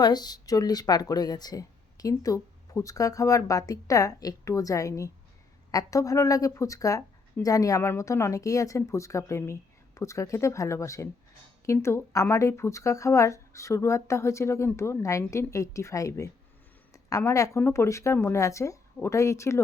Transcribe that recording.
বয়স 40 পার করে গেছে, কিন্তু ফুচকা খাওয়ার বাতিকটা একটুও যায়নি। এত ভালো লাগে ফুচকা, জানি আমার মতন অনেকেই আছেন ফুচকা প্রেমী, ফুচকা খেতে ভালোবাসেন। কিন্তু আমার এই ফুচকা খাওয়ার শুরুয়াতটা হয়েছিল কিন্তু 1985-এ। আমার এখনও পরিষ্কার মনে আছে, ওটাই ছিল।